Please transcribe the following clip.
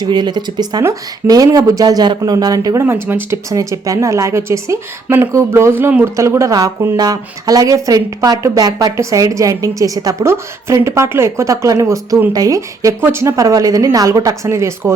వీడియోలో అయితే చూపిస్తాను. మెయిన్గా భుజాలు జారకుండా ఉండాలంటే కూడా మంచి మంచి టిప్స్ అనేది చెప్పాను. అలాగే వచ్చేసి మనకు బ్లౌజ్లో ముడతలు కూడా రాకుండా, అలాగే front part back part side jointing చేసేటప్పుడు ఫ్రంట్ పార్ట్లో ఎక్కువ తక్కువలు అనేవి వస్తూ ఉంటాయి. ఎక్కువ వచ్చినా పర్వాలేదండి, నాలుగో టక్స్ అనేది వేసుకోవచ్చు.